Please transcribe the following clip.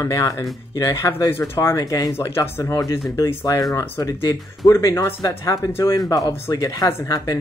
Out and, you know, have those retirement games like Justin Hodges and Billy Slater and sort of did. Would have been nice for that to happen to him, but obviously it hasn't happened.